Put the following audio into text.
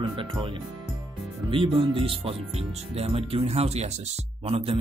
And petroleum. When we burn these fossil fuels, they emit greenhouse gases. One of them